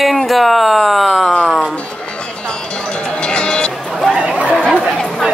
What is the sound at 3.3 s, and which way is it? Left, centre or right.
Music, left.